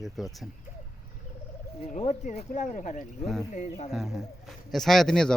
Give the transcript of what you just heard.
দেখতে পাচ্ছেন। হ্যাঁ হ্যাঁ, এ ছায়াতে নিয়ে যাও।